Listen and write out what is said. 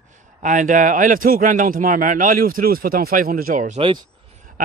And I'll have 2 grand down tomorrow, Martin. All you have to do is put down 500 euros, right?